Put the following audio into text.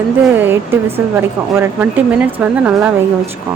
8 whistle வரைக்கும் ஒரு 20 minutes வந்து நல்லா வேக வச்சுக்கோங்க.